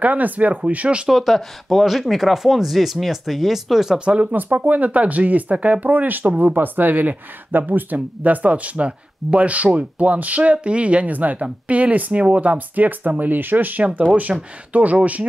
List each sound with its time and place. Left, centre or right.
0.0 s speech: right
1.0 s speech: centre
4.0 s speech: right
4.3 s speech: right